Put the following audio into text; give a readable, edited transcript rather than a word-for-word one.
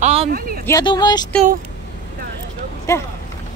Я думаю, что... Да.